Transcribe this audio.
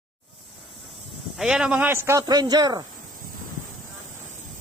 Ayan ang mga Scout Ranger.